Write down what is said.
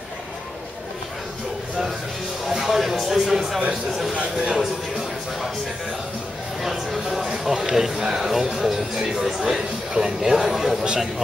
Hockley, Old Colombo, 4%